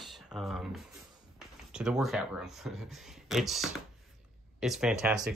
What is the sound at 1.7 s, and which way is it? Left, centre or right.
Speech, centre.